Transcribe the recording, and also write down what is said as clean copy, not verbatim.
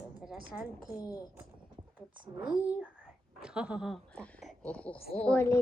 Зараз Санти. Тут сніг. Ха-ха-ха. Так. Хо-хо-хо. Олі.